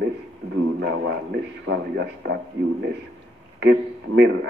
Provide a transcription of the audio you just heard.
Dunawanis Falyastat Yunis Kitmir.